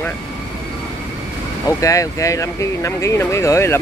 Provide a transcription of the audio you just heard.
Á. Ok, 5 kg, 5 kg, 5 kg rưỡi lụm.